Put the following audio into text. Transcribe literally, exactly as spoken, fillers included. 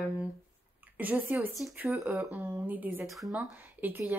Je sais aussi que euh, on est des êtres humains et qu'il y a